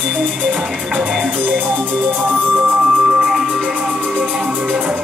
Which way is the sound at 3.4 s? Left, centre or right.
Right.